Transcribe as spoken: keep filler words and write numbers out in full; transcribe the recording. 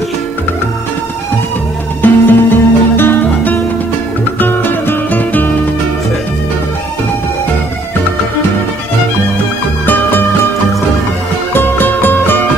(no speech)